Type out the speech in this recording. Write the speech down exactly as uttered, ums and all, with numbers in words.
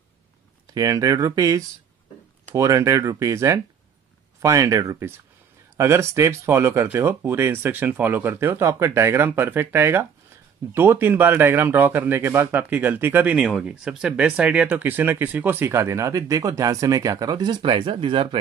three hundred rupees, four hundred rupees and five hundred rupees. अगर steps follow करते हो, पूरे instruction follow करते हो तो आपका डायग्राम परफेक्ट आएगा। दो तीन बार डायग्राम ड्रॉ करने के बाद आपकी गलती कभी नहीं होगी। सबसे बेस्ट आइडिया तो किसी न किसी को सिखा देना। अभी देखो ध्यान से मैं क्या कर रहा हूँ। This is price, this are price.